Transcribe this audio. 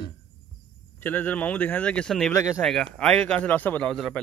चले ज़रा मामू दिखाएं ज़रा कैसा नेवला कैसा आएगा, आएगा कहाँ से, रास्ता बताओ ज़रा पहले।